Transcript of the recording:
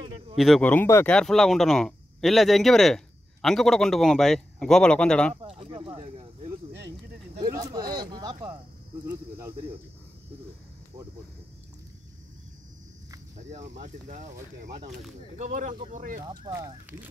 இது ரொம்ப கேர்ஃபுல்லாக உண்டணும். இல்லை, இது எங்கே வரு, அங்கே கூட கொண்டு போங்க பாய். கோபால் உட்காந்த இடம். சரியா மாட்டிருந்தா ஓகே, மாட்டான். அங்கே போகிறேன், அங்கே போகிறேன்.